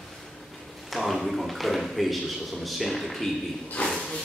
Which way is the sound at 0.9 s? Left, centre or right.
Centre.